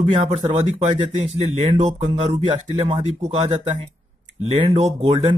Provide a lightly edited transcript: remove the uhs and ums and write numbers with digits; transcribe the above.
भी यहाँ पर सर्वाधिक पाए जाते हैं, इसलिए land of kangaroo भी ऑस्ट्रेलिया महाद्वीप को कहा जाता है। Land of golden